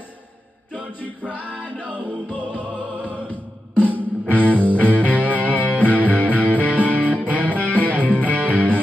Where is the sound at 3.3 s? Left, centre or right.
Left.